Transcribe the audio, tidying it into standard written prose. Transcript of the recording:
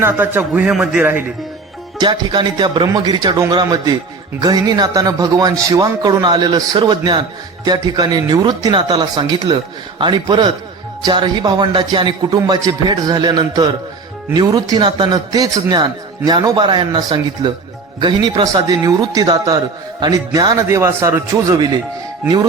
नाथाच्या गुहेमध्ये राहिले. त्या ठिकाणी त्या ब्रह्मगिरीच्या डोंगरामध्ये गहिनीनाथानं भगवान शिवांकडून आलेलं सर्व ज्ञान त्या ठिकाणी निवृत्तीनाथाला सांगितलं. आणि परत चारही भावंडाची आणि कुटुंबाची भेट झाल्यानंतर निवृत्तीनाथानं तेच ज्ञान ज्ञानोबारायांना सांगितलं. गहिनी प्रसादे निवृत्ती दातार आणि ज्ञानदेवासार चोजविले. निवृत्ती.